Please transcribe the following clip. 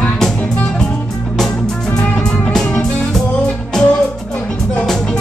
No, no, no, no.